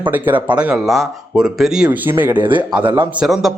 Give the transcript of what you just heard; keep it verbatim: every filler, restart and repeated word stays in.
படைக்கிற படங்கள்லாம் ஒரு பெரிய விஷயமே கிடையாது. அதெல்லாம் சிறந்த.